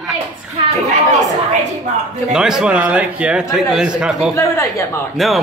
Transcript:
We've had this already, Mark. Nice one, Alec. Yeah, take the lens cap off. Blow it out yet, Mark? No, I'm